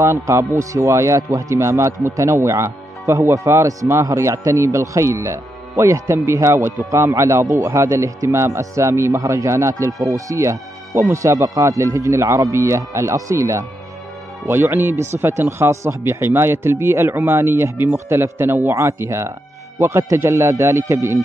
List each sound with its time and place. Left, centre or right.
0.0 s speech: right
3.6 s speech: right
14.5 s speech: right